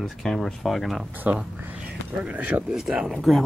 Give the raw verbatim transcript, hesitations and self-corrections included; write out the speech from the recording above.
This camera's fogging up, so we're gonna shut this down and grab.